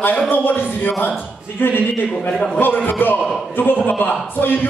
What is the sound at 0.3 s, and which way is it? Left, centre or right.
Speech, left.